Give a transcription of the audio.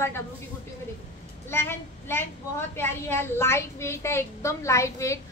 W की गुट्टी में देखो, लेंथ बहुत प्यारी है, लाइट वेट है, एकदम लाइट वेट।